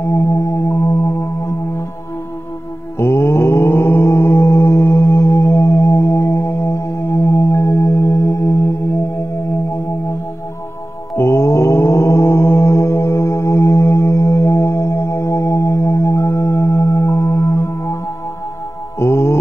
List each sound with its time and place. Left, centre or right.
0.0 s music: left
3.0 s mantra: left
4.0 s music: left
7.2 s singing bowl: left
11.1 s mantra: left
16.8 s music: left
18.9 s music: left